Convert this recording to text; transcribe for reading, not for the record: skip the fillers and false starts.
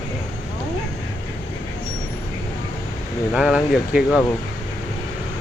นี่นางกำลังเลี้ยงเค้กครับผม